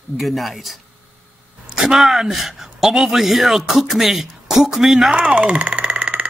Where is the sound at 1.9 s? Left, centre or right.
Centre.